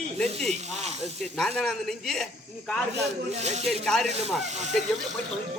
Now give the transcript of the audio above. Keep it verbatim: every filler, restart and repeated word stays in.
நெஞ்சி. சரி, நான் தானே அந்த நெஞ்சி? நீ காரு காரு. சரி, கார் இல்லைம்மா. சரி, எப்படி போய்?